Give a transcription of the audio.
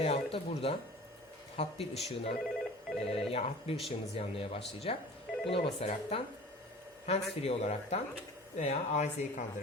Veyahut da burada hat 1 ışığına, ya hat 1 ışığımız yanmaya başlayacak. Buna basaraktan hands free olaraktan veya ahizeyi kaldırarak.